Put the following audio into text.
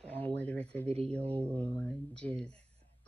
Or whether it's a video on just